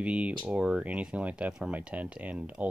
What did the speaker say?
or anything like that for my tent, and